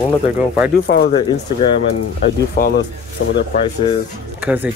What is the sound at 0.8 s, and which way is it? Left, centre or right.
Speech, left.